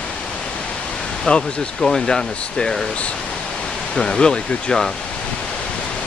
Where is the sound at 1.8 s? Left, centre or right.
Centre.